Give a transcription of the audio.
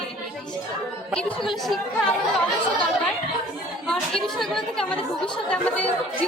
এই বিষয়গুলো শিক্ষা আমাদের অবশ্যই দরকার, কারণ এই বিষয়গুলো থেকে আমাদের ভবিষ্যতে আমাদের।